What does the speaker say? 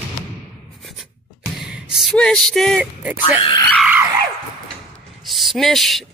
Swished it! Except... Smish.